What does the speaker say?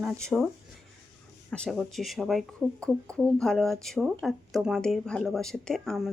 আছো? আশা করছি সবাই খুব খুব খুব ভালো আছো। আর তোমাদের ভালোবাসাতে আমরা।